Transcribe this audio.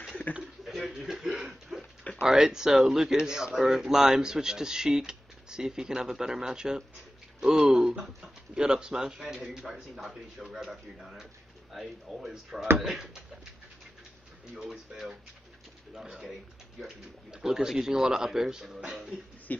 I hate you. Alright, so Lucas, or Lime, switch to Sheik. See if he can have a better matchup. Ooh, good up smash. Man, have you been practicing not getting shield grab after your down air? I always try. And you always fail. I'm just kidding. You actually Lucas using a lot of up airs.